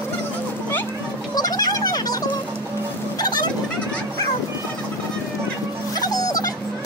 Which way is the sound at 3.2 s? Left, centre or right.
Left.